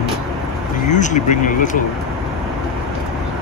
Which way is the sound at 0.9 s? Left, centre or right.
Centre.